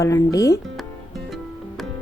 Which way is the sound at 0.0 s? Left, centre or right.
Centre.